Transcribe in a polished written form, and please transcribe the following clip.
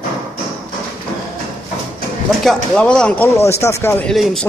Marka labadan qol oo staffka waxay leeyihiin.